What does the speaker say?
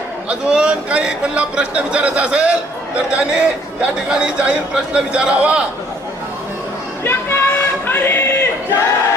अजून काही कोणाला प्रश्न विचारायचा असेल तर त्यांनी त्या ठिकाणी जाहीर प्रश्न विचारावा.